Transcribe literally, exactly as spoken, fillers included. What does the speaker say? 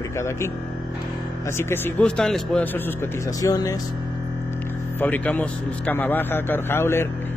Fabricado aquí. Así que si gustan, les puedo hacer sus cotizaciones. Fabricamos los cama baja, car hauler.